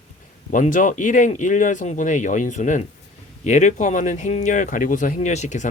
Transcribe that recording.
먼저 1행 1열 성분의 여인수는 얘를 포함하는 행렬 가리고서 행렬식 계산.